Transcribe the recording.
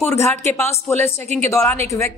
घाट के पास police checking के दौरान एक व्यक्ति